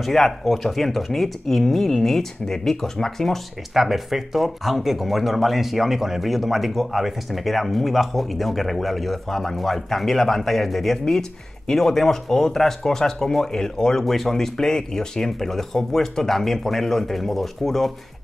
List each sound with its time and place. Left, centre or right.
0.0 s speech: centre
3.7 s speech: centre